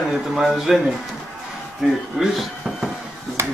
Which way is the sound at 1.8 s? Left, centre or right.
Centre.